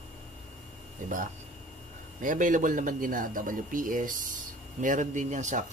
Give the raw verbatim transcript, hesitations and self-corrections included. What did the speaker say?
Diba? May available naman din na W P S. Meron din yan sa